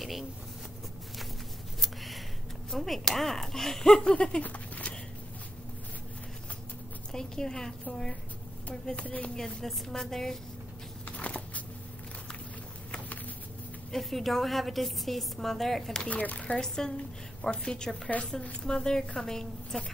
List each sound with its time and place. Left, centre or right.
0.0 s vehicle: centre
1.8 s a sound: centre
2.7 s speech: centre
4.4 s a sound: left
7.1 s speech: centre
8.9 s speech: left
9.3 s a woman's voice: centre
11.1 s a sound: left
13.9 s a woman's voice: centre
16.1 s speech: left
16.5 s speech: centre